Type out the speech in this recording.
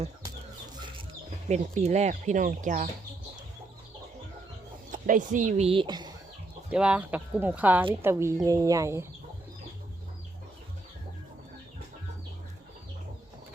เป็นปีแรกพี่น้องจ้า ได้4 หวี แต่ว่ากับกลุ่มคามิตะหวีใหญ่ๆ